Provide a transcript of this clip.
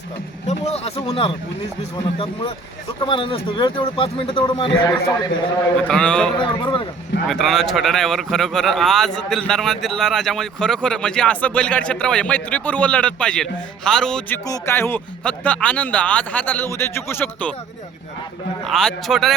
त्यामुळं असं होणार, 19-20 होणार. त्यामुळं दुःख माना नसतो. वेळ तेवढं 5 मिनिटं तेवढं मानायचं सोडून द्यायचं. मित्रांनो, बरोबर आहे का? मित्रांनो, छोटा ड्रायव्हर खरोखर आज दिलदार म्हणजे दिलदार राजा, म्हणजे खरोखर म्हणजे असं बैलगाडी क्षेत्र पाहिजे, मैत्रीपूर्व लढत पाहिजे. हारू जिंकू काय हो, फक्त आनंद. आज हार झाला, उद्या जिंकू शकतो. आज छोटा.